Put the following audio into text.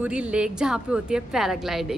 Lake जहाँ पे होती है पैराग्लाइडिंग।